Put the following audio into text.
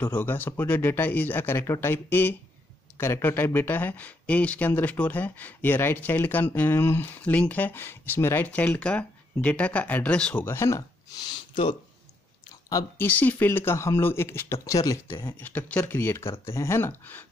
होगा। Suppose data is a character type A, character type data है, ए इसके अंदर स्टोर है। ये राइट चाइल्ड का लिंक है, इसमें राइट चाइल्ड का डेटा का एड्रेस होगा, है ना। तो अब इसी फील्ड का हम लोग एक स्ट्रक्चर लिखते हैं, स्ट्रक्चर क्रिएट करते हैं, है ना।